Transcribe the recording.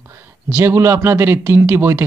যেগুলো আপনাদের এই তিনটি বই থেকে।